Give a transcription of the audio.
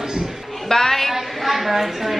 Bye. Bye.